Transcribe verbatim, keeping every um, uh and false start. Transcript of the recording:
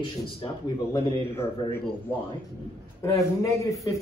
Step, we've eliminated our variable of y. Then I have negative fifty.